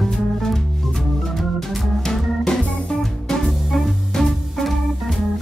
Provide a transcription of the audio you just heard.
(no speech)